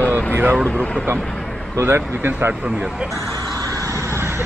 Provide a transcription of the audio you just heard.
Mira Road group to come so that we can start from here.